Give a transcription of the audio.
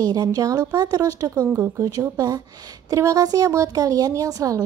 Dan jangan lupa terus dukung Gugu Coba. Terima kasih ya buat kalian yang selalu